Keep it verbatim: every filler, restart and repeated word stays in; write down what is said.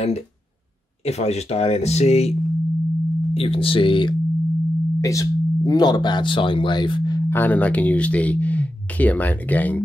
And if I just dial in a C, you can see it's not a bad sine wave, and then I can use the key amount again.